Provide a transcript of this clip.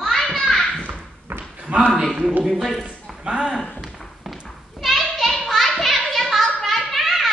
Why not? Come on, Nathan, we'll be late. Come on. Nathan, why can't we elope right now?